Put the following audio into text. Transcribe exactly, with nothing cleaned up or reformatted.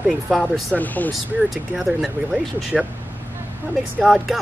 Being Father, Son, Holy Spirit together in that relationship, that makes God God.